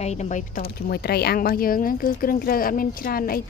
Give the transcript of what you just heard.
ហើយដើម្បីផ្ទាប់ជាមួយត្រីអាំងរបស់យើងហ្នឹងគឺគ្រឿងក្រៅអត់មានច្រើនអី។